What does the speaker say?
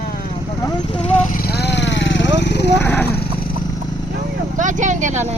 का चैन दिला नाही?